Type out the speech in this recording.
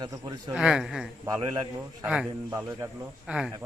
সাথে পরিচয় হলো। হ্যাঁ হ্যাঁ ভালোই লাগলো, সারাদিন ভালোই কাটলো। হ্যাঁ। এখন।